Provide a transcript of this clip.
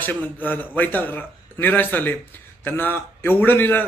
निराश झाले. त्यांना एवढं.